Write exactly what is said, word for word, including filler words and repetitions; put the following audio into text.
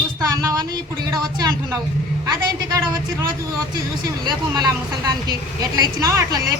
చూస్తా అన్నావని ఇప్పుడు ఈడ వచ్చి అంటున్నావు. అదే ఇంటికాడ వచ్చి రోజు వచ్చి చూసి లేపు మళ్ళీ ఆ ముసలిదానికి ఎట్లా ఇచ్చినావో అట్లా లేపు.